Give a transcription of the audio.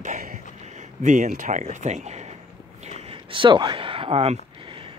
The entire thing. So,